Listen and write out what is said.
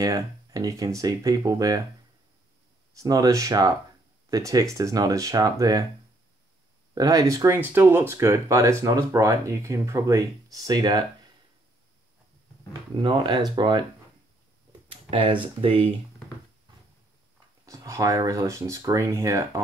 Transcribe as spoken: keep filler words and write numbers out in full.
Here, and you can see people there. It's not as sharp. The text is not as sharp there. But hey, the screen still looks good, but it's not as bright. You can probably see that. Not as bright as the higher resolution screen here.